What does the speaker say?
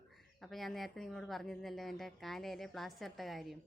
അപ്പോൾ ഞാൻ നേരത്തെ നിങ്ങളോട് പറഞ്ഞിരുന്നല്ലോ എന്റെ കാലയിലെ പ്ലാസ്റ്ററിട്ട കാര്യം.